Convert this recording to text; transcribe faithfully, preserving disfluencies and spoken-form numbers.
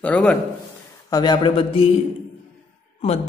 બરોબર? હવે આપણે બધી.